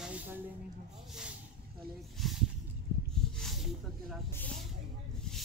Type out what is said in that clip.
कर लेनी है। कल एक दीपक जला।